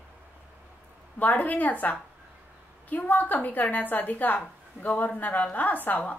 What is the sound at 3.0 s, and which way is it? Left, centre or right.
A woman's voice, left.